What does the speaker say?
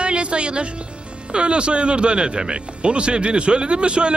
Öyle sayılır. Öyle sayılır da ne demek? Onu sevdiğini söyledin mi söyle.